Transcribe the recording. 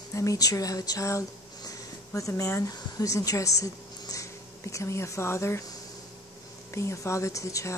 I made sure to have a child with a man who's interested in becoming a father, being a father to the child.